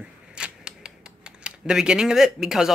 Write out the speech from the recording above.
The beginning of it, because